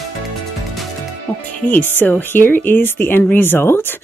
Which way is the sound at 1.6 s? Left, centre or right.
Left.